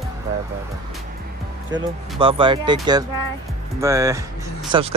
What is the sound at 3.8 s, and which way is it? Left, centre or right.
Speech, centre.